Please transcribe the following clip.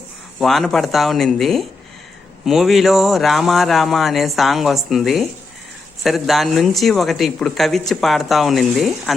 వాన పడతా ఉన్నింది. మూవీలో రామా రామా అనే సాంగ్ వస్తుంది. సరే, దాని నుంచి ఒకటి ఇప్పుడు కవిచ్చి పాడుతా ఉన్నింది.